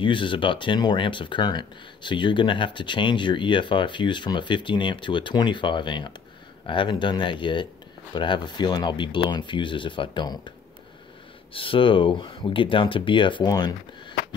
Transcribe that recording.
Uses about 10 more amps of current, so you're going to have to change your EFI fuse from a 15 amp to a 25 amp. I haven't done that yet, but I have a feeling I'll be blowing fuses if I don't. So we get down to BF1.